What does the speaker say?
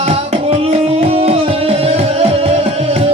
બોલું.